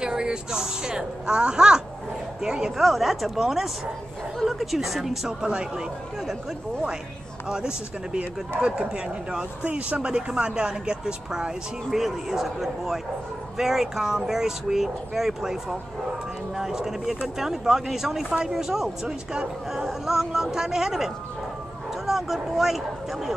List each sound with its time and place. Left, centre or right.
0.0 s a sound: centre
2.4 s speech: centre
2.8 s a man's voice: centre
5.4 s speech: centre
7.4 s speech: centre
12.0 s a man's voice: centre